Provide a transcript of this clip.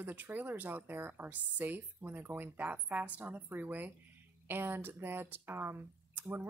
The trailers out there are safe when they're going that fast on the freeway, and that when